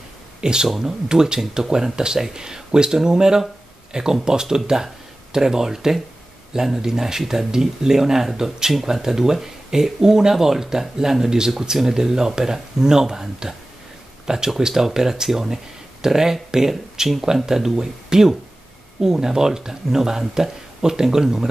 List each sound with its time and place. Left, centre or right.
0.4 s speech: centre